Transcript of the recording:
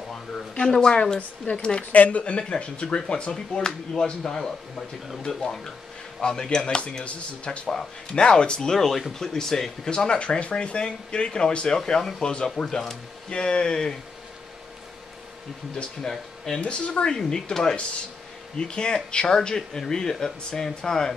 Longer. And the wireless, the connection. And the connection. It's a great point. Some people are utilizing dial-up. It might take a little bit longer. Again, nice thing is this is a text file. Now it's literally completely safe because I'm not transferring anything. You know, you can always say, okay, I'm going to close up. We're done. Yay. You can disconnect. And this is a very unique device. You can't charge it and read it at the same time.